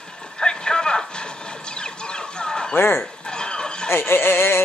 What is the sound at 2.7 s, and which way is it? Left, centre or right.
Fowl, left.